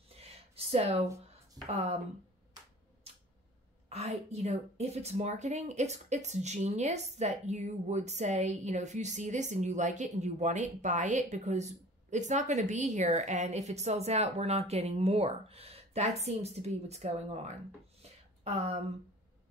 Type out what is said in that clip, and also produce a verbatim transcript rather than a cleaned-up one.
So, um, I, you know, if it's marketing, it's, it's genius that you would say, you know, if you see this and you like it and you want it, buy it, because it's not gonna be here. And if it sells out, we're not getting more. That seems to be what's going on. Um,